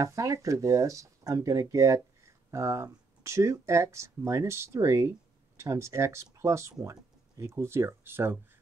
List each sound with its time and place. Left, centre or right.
0.0 s speech: right